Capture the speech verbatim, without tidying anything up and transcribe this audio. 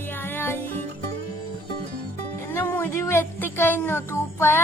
എന്നെ മുടി വെട്ടിക്കഴിഞ്ഞു. സൂപ്പർ.